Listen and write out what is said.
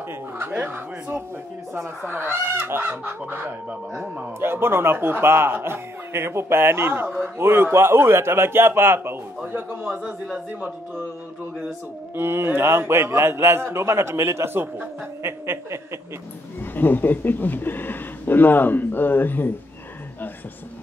Supu. Lakini sana sana kwa baadaye baba. Mbona una pupa? Pupa ya nini? Huyu kwa huyu atabaki hapa hapa huyu. Unajua kama wazazi lazima tuongeze supu. Kweli ndio maana tumeleta supu. Naam. Sasa.